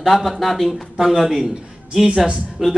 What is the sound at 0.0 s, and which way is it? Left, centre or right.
Speech, centre.